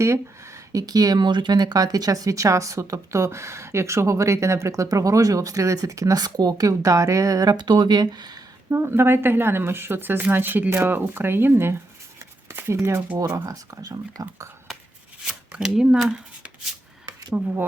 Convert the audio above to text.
Які можуть виникати час від часу. Тобто, якщо говорити, наприклад, про ворожі обстріли, це такі наскоки, удари раптові. Ну, давайте глянемо, що це значить для України і для ворога, скажімо так. Україна, ворог.